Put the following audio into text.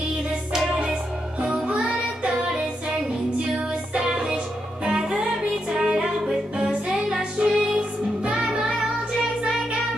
The saddest. Who would have thought it turned me to a savage? Rather be tied up with bows and not strings. Write my own checks like.